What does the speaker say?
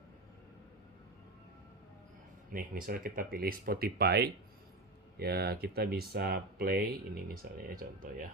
Nih, misalnya kita pilih Spotify ya, kita bisa play ini misalnya ya, contoh ya.